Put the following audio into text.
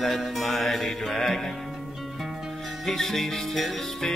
That mighty dragon, he ceased his.